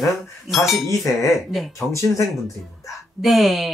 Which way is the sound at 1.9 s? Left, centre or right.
Left.